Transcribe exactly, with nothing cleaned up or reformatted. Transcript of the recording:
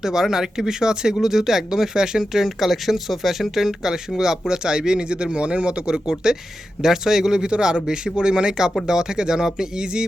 পারেন। আরেকটি বিষয় আছে, এগুলো যেহেতু একদমই fashion trend collection, so fashion trend কালেকশনগুলো আপুরা চাইবেই নিজেদের মনের মতো করে করতে। That's why এগুলোর ভিতরে আরও বেশি পরিমাণে কাপড় দেওয়া থাকে, যেন আপনি ইজি।